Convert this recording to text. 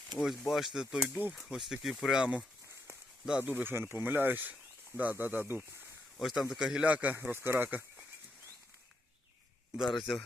Ось бачите той дуб, ось такий прямо. Да, дуб, якщо я не помиляюсь. Да, дуб. Ось там така гіляка, розкарака. Зараз я.